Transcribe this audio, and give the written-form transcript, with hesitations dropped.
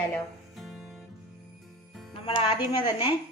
നമ്മൾ ആദ്യമേ തന്നെ